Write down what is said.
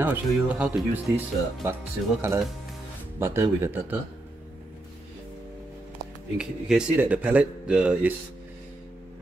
Now I'll show you how to use this silver color button with a turtle. You can see that the palette is